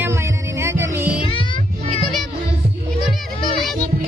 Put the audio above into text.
Mainan ini aja nih. Itu lihat, itu lihat, itu lihat.